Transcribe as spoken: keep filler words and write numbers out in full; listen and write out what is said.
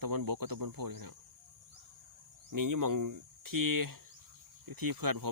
ตำบลบกกับตำบลโพธิ์พี่น้อง นี่อยู่หมองที่ อยู่ที่เพื่อนผม